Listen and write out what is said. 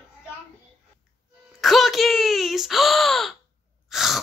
Cookies!